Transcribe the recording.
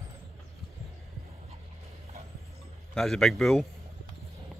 That's a big bull.